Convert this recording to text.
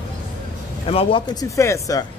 Am I walking too fast, sir?